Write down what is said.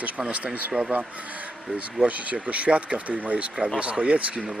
Też pana Stanisława zgłosić jako świadka w tej mojej sprawie z Chojeckim, no.